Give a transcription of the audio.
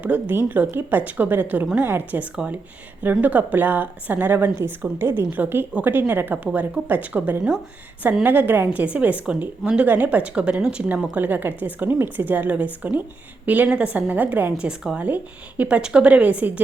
ఇప్పుడు దీంట్లోకి పచ్చి కొబ్బరి తురుమును యాడ్ చేసుకోవాలి. 2 కప్పుల సన్న రవ్వను తీసుకుంటే దీంట్లోకి 1.5 కప్పు వరకు పచ్చి కొబ్బరిను సన్నగా గ్రైండ్ చేసి వేసుకోండి. ముందుగానే పచ్చి కొబ్బరిను చిన్న ముక్కలుగా కట్ చేసుకొని మిక్సీ జార్లో వేసుకొని వీలైనంత సన్నగా గ్రైండ్ చేసుకోవాలి. ఈ పచ్చి కొబ్బరి వేసి